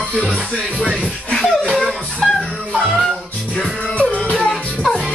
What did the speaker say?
I feel the same way. You make the girl say, girl, I want you, girl, I need you.